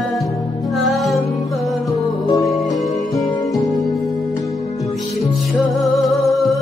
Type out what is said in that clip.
한번 오네. 무심천.